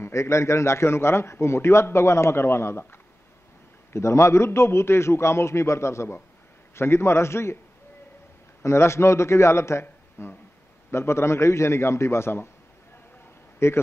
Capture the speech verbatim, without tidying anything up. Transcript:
એક લાઈન કરીને રાખ્યું એનું કારણ બહુ મોટી વાત ભગવાન આમાં કરવાના હતા કે ધર્મા વિરુદ્ધો ભૂતેષુ કામોસ્મી ભર્તર્ષભ. સંગીતમાં રસ જોઈએ અને રસ ન હોય તો કેવી હાલત થાય? દલપતરામે કહ્યું છે એની ગામઠી ભાષામાં, એક.